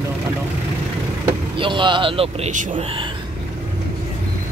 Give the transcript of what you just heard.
Yung ano, yung low pressure.